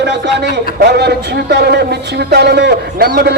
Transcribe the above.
కానీ వారి వారి జీవితాలలో, మీ జీవితాలలో నెమ్మది.